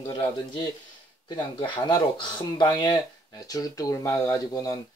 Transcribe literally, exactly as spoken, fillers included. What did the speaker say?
거라든지 그냥 그 하나로 큰 방에 주루뚝을 막아가지고는.